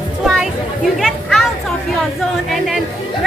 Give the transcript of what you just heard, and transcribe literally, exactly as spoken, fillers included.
Twice, you get out of your zone and then.